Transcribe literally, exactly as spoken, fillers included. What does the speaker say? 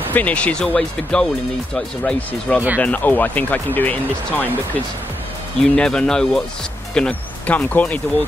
Finish is always the goal in these types of races rather Yeah. than, oh, I think I can do it in this time, because you never know what's gonna come. Courtney Dauwalter.